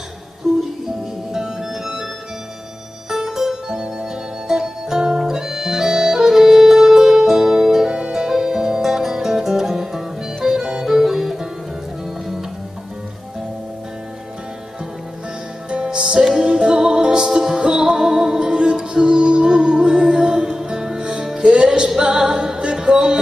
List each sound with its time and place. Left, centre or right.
0.5 s music: centre
3.1 s music: centre
15.7 s music: right
16.3 s music: centre